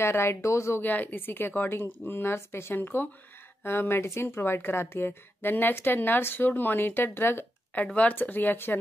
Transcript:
Right dose हो गया, इसी के according nurse patient को मेडिसिन प्रोवाइड कराती है। Then next है nurse should monitor drug adverse reaction.